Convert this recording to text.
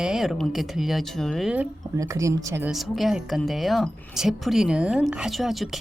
여러분께 들려줄 오늘 그림책을 소개할 건데요. 제프리는 아주 아주